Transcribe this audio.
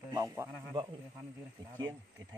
Mỏng quá. Cái chiêng, cái.